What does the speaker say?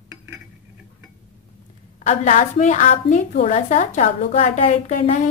अब लास्ट में आपने थोड़ा सा चावलों का आटा ऐड करना है।